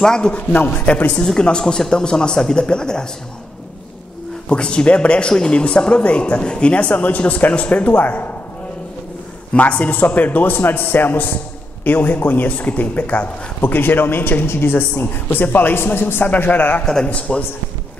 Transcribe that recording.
Lado? Não, é preciso que nós consertamos a nossa vida pela graça, irmão. Porque se tiver brecha, o inimigo se aproveita. E nessa noite Deus quer nos perdoar. Mas Ele só perdoa se nós dissermos: eu reconheço que tenho pecado. Porque geralmente a gente diz assim: você fala isso, mas você não sabe a jararaca da minha esposa.